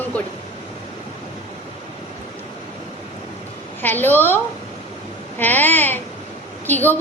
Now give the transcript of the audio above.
করি। হ্যালো, হ্যাঁ কি গো?